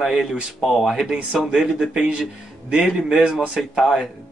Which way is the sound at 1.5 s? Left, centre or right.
Centre.